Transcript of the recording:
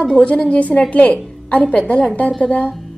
భోజనం చేసినట్లే అని పెద్దలు అంటారు కదా.